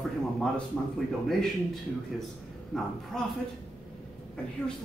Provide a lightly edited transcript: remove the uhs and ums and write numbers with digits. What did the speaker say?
Offered him a modest monthly donation to his nonprofit. And here's the